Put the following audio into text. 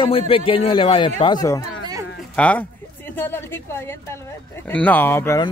Muy pequeño se le va de paso. ¿Ah? Si no lo licua bien, tal vez. No, pero